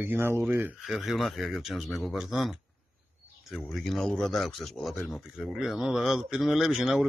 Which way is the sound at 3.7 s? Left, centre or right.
Centre.